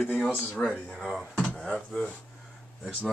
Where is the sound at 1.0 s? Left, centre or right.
Centre.